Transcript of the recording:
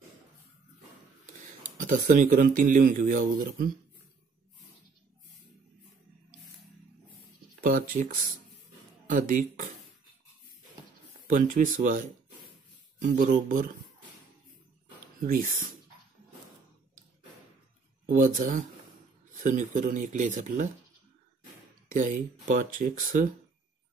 आता समीकरण 3 लिहून घेऊया अगोदर आपण. 5x अधिक 25y बरोबर 20 वजा समीकरण 1 लिहायचं आपल्याला, ते आहे 5x.